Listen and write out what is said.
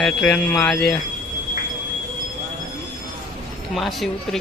ટ્રેનમાં આજે માસી ઉતરી.